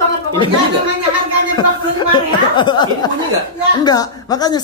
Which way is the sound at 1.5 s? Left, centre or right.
Centre.